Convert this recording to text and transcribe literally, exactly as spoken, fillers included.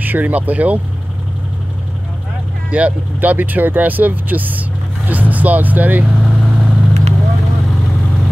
Shoot him up the hill. Yeah, don't be too aggressive, just, just slow and steady.